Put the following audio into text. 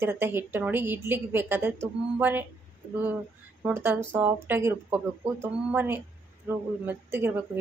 ಇರುತ್ತೆ ಹಿಟ್ಟು ನೋಡಿ. ಇಡ್ಲಿಗೆ ಬೇಕಾದರೆ ತುಂಬಾ ನೋಡ್ತಾ ಸಾಫ್ಟಾಗಿ ರುಬ್ಕೋಬೇಕು, ತುಂಬಾ ಮೆತ್ತಗಿರಬೇಕು.